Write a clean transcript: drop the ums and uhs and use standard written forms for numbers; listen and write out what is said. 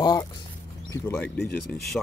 Box. People like, they just in shock.